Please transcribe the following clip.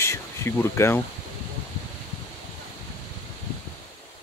Figurkę.